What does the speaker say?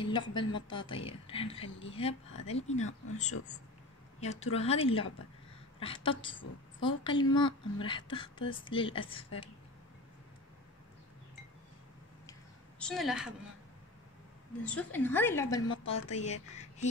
اللعبة المطاطية راح نخليها بهذا الإناء ونشوف يا ترى هذه اللعبة راح تطفو فوق الماء أم راح تغطس للأسفل. شنو لاحظنا؟ نشوف إنه هذه اللعبة المطاطية هي.